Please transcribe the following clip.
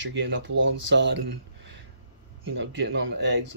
You're getting up alongside and, you know, getting on the eggs.